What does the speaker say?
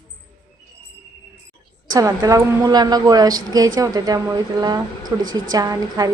चला, त्याला मुलांना गोळ्या औषध घ्यायच्या होत्या, त्यामुळे त्याला थोडीशी चहा आणि खारी.